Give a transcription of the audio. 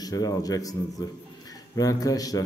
Alacaksınızdır. Ve arkadaşlar.